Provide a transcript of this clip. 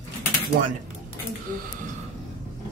One. Thank you.